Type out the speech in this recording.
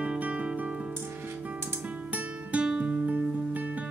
(no speech)